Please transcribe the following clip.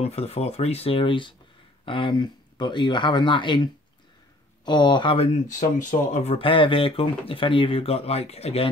For the 4-3 series, but either having that in or having some sort of repair vehicle. If any of you got, like, again,